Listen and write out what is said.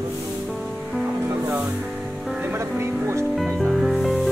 Lockdown नहीं, मतलब pre post ऐसा।